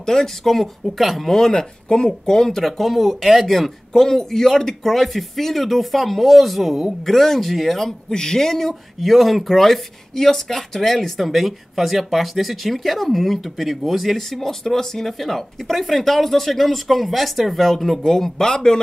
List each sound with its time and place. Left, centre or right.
0.0 s speech: centre
8.1 s speech: centre
18.1 s speech: centre